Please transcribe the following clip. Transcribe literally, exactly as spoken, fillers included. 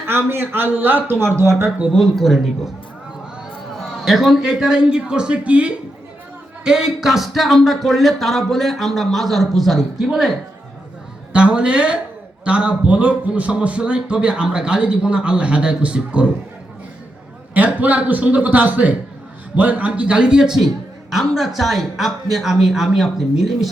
আমি আল্লাহ তোমার দোয়াটা কবুল করে নিব। এখন এটার ইঙ্গিত করছে কি, এই কাজটা আমরা করলে তারা বলে আমরা মাজার পূজারি। কি বলে? তাহলে তারা বলো কোনো সমস্যা নাই, তবে আমরা গালি দিব না, আল্লাহ হেদায়েত নসিব করুক। এরপর আর কোন সুন্দর কথা আছে? বলেন, আমি কি গালি দিয়েছি? আমরা চাই আপনি আমি, আমি আপনি মিলেমিশে।